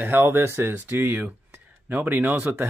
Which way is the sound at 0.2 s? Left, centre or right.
Right.